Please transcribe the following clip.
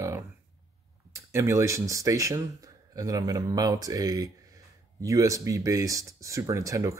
EmulationStation, and then I'm going to mount a USB-based Super Nintendo